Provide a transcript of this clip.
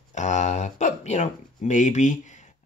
But, you know, maybe.